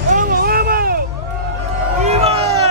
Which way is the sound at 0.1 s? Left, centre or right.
Right.